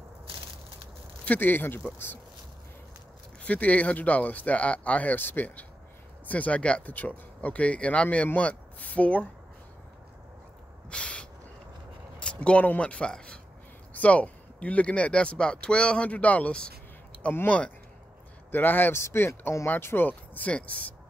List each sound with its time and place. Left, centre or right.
1.2 s speech: left
3.4 s speech: left
10.9 s owl: centre
12.2 s speech: centre; by 18.9 s left
18.9 s speech: left
20.1 s speech: left